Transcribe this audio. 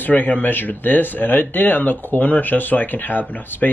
So right here I measured this, and I did it on the corner just so I can have enough space.